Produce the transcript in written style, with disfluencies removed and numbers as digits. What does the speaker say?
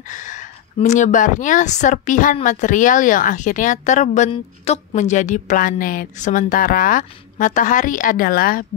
menyebarnya serpihan material yang akhirnya terbentuk menjadi planet. Sementara matahari adalah